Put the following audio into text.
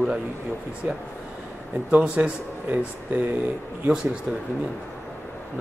Y oficial. Entonces, yo sí lo estoy definiendo.